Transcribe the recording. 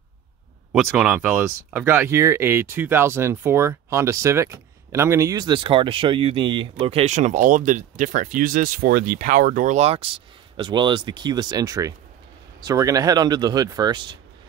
What's going on, fellas? I've got here a 2004 Honda Civic, and I'm going to use this car to show you the location of all of the different fuses for the power door locks, as well as the keyless entry. So we're going to head under the hood first.